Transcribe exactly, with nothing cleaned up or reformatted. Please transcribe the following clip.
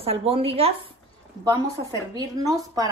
Albóndigas, vamos a servirnos para